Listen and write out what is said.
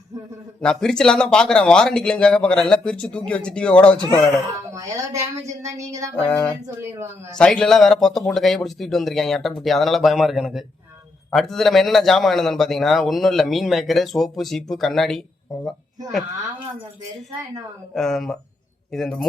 நான் பிரிச்சுலாம் தான் பாக்குறேன், வாரண்டி கிளைமுக்காக பாக்குறேன். எல்லாம் பிரிச்சு தூக்கி வச்சு டிவி ஓட வச்சுருவேன் நான். ஆமா, ஏதாவது டேமேஜ் இருந்தா நீங்க தான் பண்ணீங்கன்னு சொல்லிருவாங்க. சைட்ல எல்லாம் வேற பொத்த போட்டு கையை பிடிச்சி தூக்கிட்டு வந்திருக்காங்க அட்டைப்பட்டி, அதனால பயமா இருக்கு எனக்கு. அடுத்தது நம்ம என்னென்ன ஜாமான் என்னன்னு பாத்தீங்கன்னா, ஒன்றும் இல்லை, மீன் மேக்கரு, சோப்பு, சீப்பு, கண்ணாடி, அவ்வளோதான். ஆமாங்க, பெருசா என்ன வாங்க. ஆமா, இது இந்த.